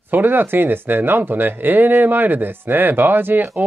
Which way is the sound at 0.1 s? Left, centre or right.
Right.